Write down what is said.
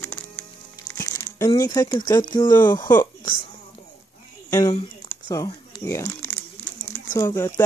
And you it's got the little hooks in them. So, yeah. So I got that.